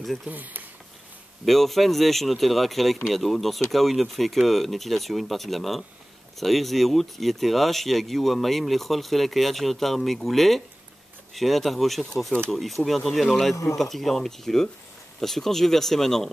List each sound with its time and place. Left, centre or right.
0.0 s speech: centre
0.3 s speech: right
1.4 s speech: centre